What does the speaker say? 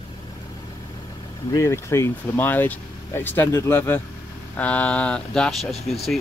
Really clean for the mileage. Extended leather dash, as you can see.